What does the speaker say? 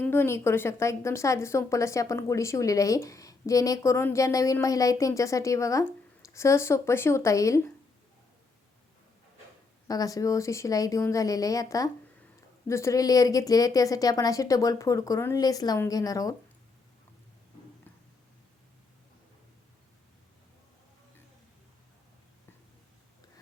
दोन्ही करू शकता. एकदम साधी सोपं अशी आपण गुढी शिवलेली आहे, जेणेकरून ज्या नवीन महिला आहेत त्यांच्यासाठी बघा सहज सोपं शिवता येईल. बघा असं व्यवस्थित शिलाई देऊन झालेली आहे. आता दुसरी लेअर घेतलेली आहे, त्यासाठी आपण असे डबल फोल्ड करून लेस लावून घेणार आहोत.